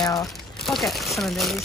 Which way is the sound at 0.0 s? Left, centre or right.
Centre.